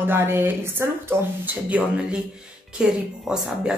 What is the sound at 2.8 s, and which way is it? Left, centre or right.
Speech, centre.